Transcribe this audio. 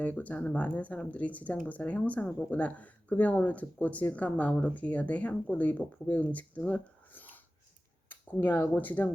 여의고자 하는 많은 사람들이 지장보살의 형상을 보거나 그 명호를 듣고 지극한 마음으로 귀의하되 향꽃, 의복, 보배, 음식 등을 공양하고 지장.